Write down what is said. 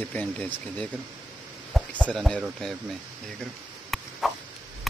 ये पेंट है इसके, देख रहे हो किस तरह नैरो टाइप में, देख रहे हो।